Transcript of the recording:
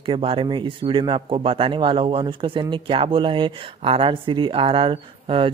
के बारे में इस वीडियो में आपको बताने वाला हूँ। अनुष्का सेन ने क्या बोला है RR